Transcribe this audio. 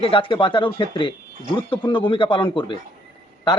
গাছকে বাঁচানোর ক্ষেত্রে গুরুত্বপূর্ণ ভূমিকা পালন করবে। তার।